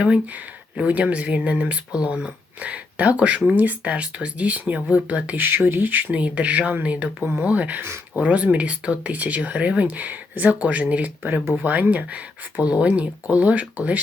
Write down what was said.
Гривень людям, звільненим з полону. Також міністерство здійснює виплати щорічної державної допомоги у розмірі 100 тисяч гривень за кожен рік перебування в полоні.